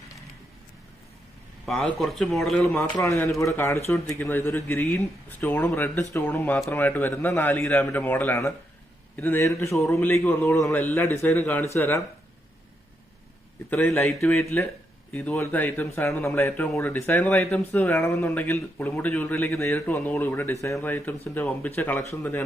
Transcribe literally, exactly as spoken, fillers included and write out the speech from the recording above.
അപ്പൊ ആ കുറച്ച് മോഡലുകൾ മാത്രമാണ് ഞാനിപ്പോൾ ഇവിടെ കാണിച്ചുകൊണ്ടിരിക്കുന്നത്. ഇതൊരു ഗ്രീൻ സ്റ്റോണും റെഡ് സ്റ്റോണും മാത്രമായിട്ട് വരുന്ന നാല് ഗ്രാമിന്റെ മോഡലാണ്. ഇത് നേരിട്ട് ഷോറൂമിലേക്ക് വന്നോളൂ, നമ്മൾ എല്ലാ ഡിസൈനും കാണിച്ചു തരാം. ഇത്രയും ലൈറ്റ് വെയിറ്റിൽ ഇതുപോലത്തെ ഐറ്റംസ് ആണ് നമ്മൾ ഏറ്റവും കൂടുതൽ. ഡിസൈനർ ഐറ്റംസ് വേണമെന്നുണ്ടെങ്കിൽ പുളിമൂട്ട് ജ്വല്ലറിയിലേക്ക് നേരിട്ട് വന്നോളൂ. ഇവിടെ ഡിസൈനർ ഐറ്റംസിന്റെ വമ്പിച്ച കളക്ഷൻ തന്നെയാണ്.